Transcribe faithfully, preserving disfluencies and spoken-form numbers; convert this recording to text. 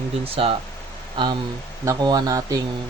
Dun sa um, nakuha nating.